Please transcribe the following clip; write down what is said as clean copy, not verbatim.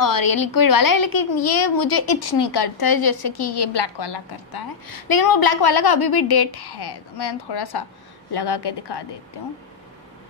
और ये लिक्विड वाला है, लेकिन ये मुझे इच नहीं करता है जैसे कि ये ब्लैक वाला करता है। लेकिन वो ब्लैक वाला का अभी भी डेट है, तो मैं थोड़ा सा लगा के दिखा देती हूँ।